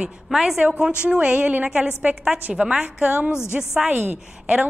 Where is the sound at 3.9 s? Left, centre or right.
Right.